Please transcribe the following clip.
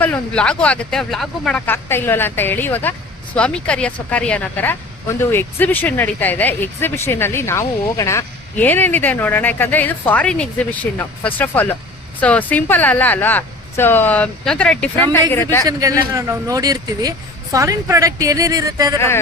ಅಲ್ಲಿ ಒಂದು ವ್ಲಾಗು ಆಗುತ್ತೆ, ವ್ಲಾಗು ಮಾಡಕ್ ಆಗ್ತಾ ಇಲ್ವಲ್ಲ ಅಂತ ಹೇಳಿ ಇವಾಗ ಸ್ವಾಮಿ ಕಾರ್ಯ ಸ್ವಕಾರ್ಯ ಅನ್ನೋ ತರ ಒಂದು ಎಕ್ಸಿಬಿಷನ್ ನಡೀತಾ ಇದೆ. ಎಕ್ಸಿಬಿಷನ್ ಅಲ್ಲಿ ನಾವು ಹೋಗೋಣ, ಏನೇನಿದೆ ನೋಡೋಣ. ಯಾಕಂದ್ರೆ ಇದು foreign exhibition first of all, so simple ಅಲ್ಲ ಅಲ್ವಾ? ಸೊ ಒಂಥರ ಡಿಫ್ರೆಂಟ್ ಆಗಿರುತ್ತೆ. ಎಕ್ಸಿಬಿಷನ್ಗಳನ್ನ ನಾವು ನೋಡಿರ್ತೀವಿ. ಫಾರಿನ್ ಪ್ರಾಡಕ್ಟ್ ಏನೇನಿರುತ್ತೆ ಅಂದ್ರೆ.